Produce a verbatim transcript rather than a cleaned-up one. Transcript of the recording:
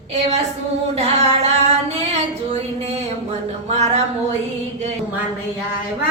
એવા સુંઢાળાને જોઈને મન મારા મોહી ગઈ. માન આવ્યા.